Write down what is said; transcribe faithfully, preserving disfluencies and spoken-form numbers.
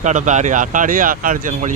ಕಡೆ ದಾರಿ ಆ ಕಡೆ ಆ ಕಡೆ ಜನಗಳು.